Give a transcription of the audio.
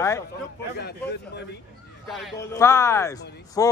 All right. 5, 4.